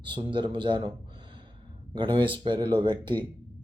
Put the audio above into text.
સુંદર મજાનો ગણવેશ પહેરેલો વ્યક્તિ.